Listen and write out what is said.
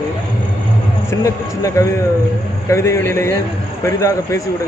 சின்ன சின்ன கவிதைகளிலேயே பெரிதாக பேசிவிடுகிறார்.